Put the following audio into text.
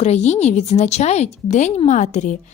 Україні відзначають День матері.